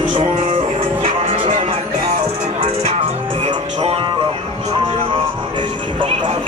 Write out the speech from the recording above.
Two in a row. Me and my dog, we get 'em two in a row.